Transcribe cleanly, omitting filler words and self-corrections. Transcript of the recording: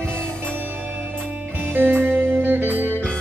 (no speech)